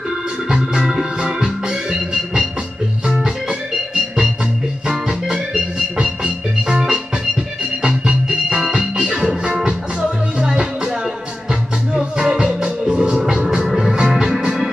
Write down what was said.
That's how we do it in England. No reggae music.